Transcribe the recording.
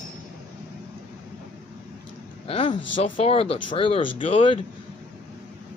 Yeah, so far the trailer's good.